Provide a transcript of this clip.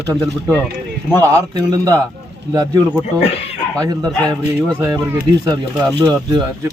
ಅಂತ ಹೇಳ್ಬಿಟ್ಟು ಸುಮಾರು 6 ತಿಂಗಳಿಂದ ಇಲ್ಲಿ ಅರ್ಜಿಗಳು ಕೊಟ್ಟು ತಹಶೀಲ್ದಾರ್ ಸಾಹೇಬರಿಗೆ, ಯುವ ಸಾಹೇಬರಿಗೆ, ಡಿ ಸಾಹೇಬ್ರಿಗೆ ಎಲ್ಲರೂ ಅಲ್ಲೂ ಅರ್ಜಿ.